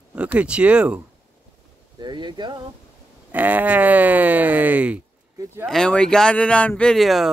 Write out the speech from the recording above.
Look at you. There you go. Hey. Good job. And we got it on video.